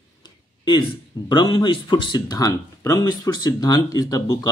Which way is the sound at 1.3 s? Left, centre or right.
Centre.